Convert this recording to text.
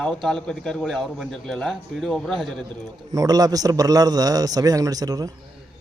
ಯಾವ ತಾಲೂಕು ಅಧಿಕಾರಿಗಳು ಯಾರು ಬಂದಿರಲಿಲ್ಲ. PDO ಒಬ್ಬರು ಹಾಜರಿದ್ದರು ಇವತ್ತು. ನೋಡಲ್ ಆಫೀಸರ್ ಬರಲಾರ್ದ ಸಭೆ ಹೆಂಗೆ ನಡೆಸ್ಯಾರ ಅವರು?